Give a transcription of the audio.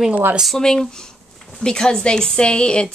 A lot of swimming because they say it.